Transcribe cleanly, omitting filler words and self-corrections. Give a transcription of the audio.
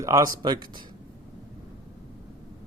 Aspekt.